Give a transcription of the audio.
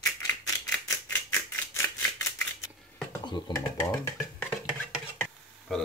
نخلطهم مع بعض.